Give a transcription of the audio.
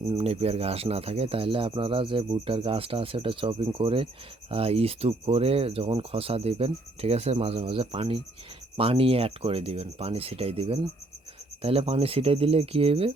Napier ঘাস না থাকে, তাহলে আপনারা যে ভুট্টার গাছটা আছে ওটা চপিং করে স্তূপ করে যখন খোসা দিবেন, ঠিক আছে, মাঝে মাঝে পানি পানি অ্যাড করে দিবেন, পানি ছিটাই দিবেন। তাহলে পানি ছিটাই দিলে কী হবে?